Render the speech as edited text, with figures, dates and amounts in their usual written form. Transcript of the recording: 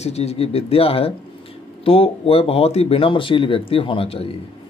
चीज़ की विद्या है, तो वह बहुत ही विनम्रशील व्यक्ति होना चाहिए।